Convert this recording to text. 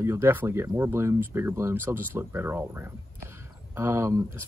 You'll definitely get more blooms, bigger blooms. They'll just look better all around. As